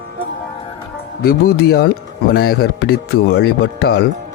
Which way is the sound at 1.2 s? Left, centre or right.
Left.